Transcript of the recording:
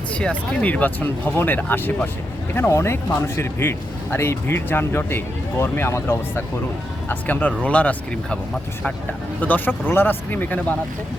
আজকে নির্বাচন ভবনের আশেপাশে এখানে অনেক মানুষের ভিড়, আর এই ভিড় যানজটে গরমে আমাদের অবস্থা করুন। আজকে আমরা roller ice cream খাবো মাত্র 60টা। তো দর্শক, roller ice cream এখানে বানাচ্ছে।